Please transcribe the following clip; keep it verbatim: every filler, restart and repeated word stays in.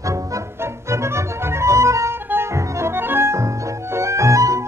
(no speech)